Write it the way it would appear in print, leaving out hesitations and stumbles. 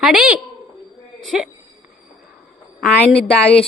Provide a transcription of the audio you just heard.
అడి ఆయన్ని దాగేసి.